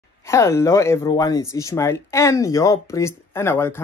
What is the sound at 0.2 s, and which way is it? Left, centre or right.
Speech, centre.